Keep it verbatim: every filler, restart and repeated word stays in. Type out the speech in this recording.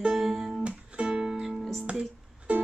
Stick.